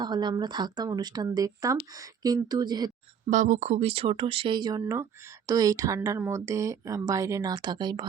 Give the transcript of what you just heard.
তাহলে আমরা থাকতাম, অনুষ্ঠান দেখতাম। কিন্তু যেহেতু বাবু খুবই ছোট, সেই জন্য তো এই ঠান্ডার মধ্যে বাইরে না থাকাই ভালো।